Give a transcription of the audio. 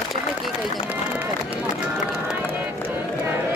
शहर के कई गणमान्य व्यक्ति मौजूद रहे।